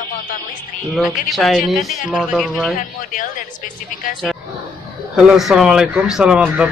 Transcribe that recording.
Motor listrik Look, Chinese motorbike. Model dan spesifikasi. Halo, assalamualaikum, selamat datang.